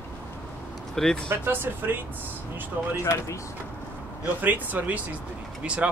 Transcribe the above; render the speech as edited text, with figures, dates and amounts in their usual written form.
Fricis. Bet tas ir Fricis. Viņš to var izdarīt. Visu. Jo Fricis var visu izdarīt. Visu.